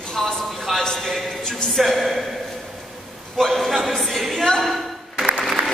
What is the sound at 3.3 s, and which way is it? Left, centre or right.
A man's voice, centre.